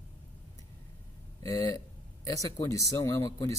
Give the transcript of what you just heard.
Essa condição é uma condição